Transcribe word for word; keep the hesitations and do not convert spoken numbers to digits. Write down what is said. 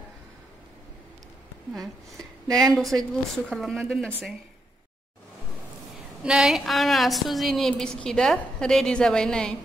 दायो आं दसे गुसु खालामना दोननोसै। नै आंना सुजिनि बिस्किटआ रेडि जाबाय नै।